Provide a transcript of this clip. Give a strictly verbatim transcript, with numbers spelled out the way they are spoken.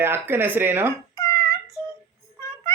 ಅಕ್ಕನ ಹೆಸರೇನು?